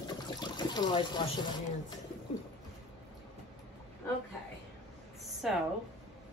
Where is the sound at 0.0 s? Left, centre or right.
Centre.